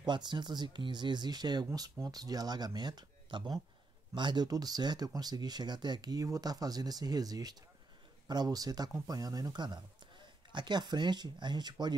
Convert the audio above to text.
415 existe aí alguns pontos de alagamento, tá bom? Mas deu tudo certo, eu consegui chegar até aqui e vou estar fazendo esse registro para você estar acompanhando aí no canal. Aqui à frente a gente pode